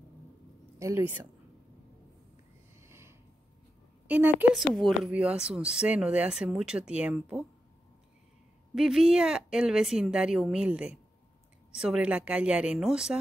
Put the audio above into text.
El Luisón. En aquel suburbio asunceno de hace mucho tiempo, vivía el vecindario humilde, sobre la calle arenosa.